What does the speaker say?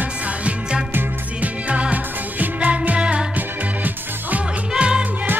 Saling jatuh cinta. Oh indahnya, oh indahnya.